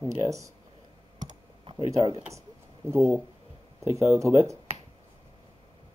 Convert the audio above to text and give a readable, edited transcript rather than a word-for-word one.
Yes. Retarget. It will take a little bit.